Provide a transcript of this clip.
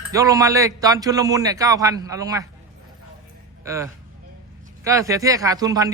ยกลงมาเลยตอนชุลมุนเนี่ย9,000เอาลงมา เออ ก็เสียเท่ขาดทุนพัน